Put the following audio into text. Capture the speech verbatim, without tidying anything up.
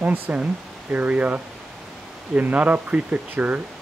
Onsen area in Nara Prefecture.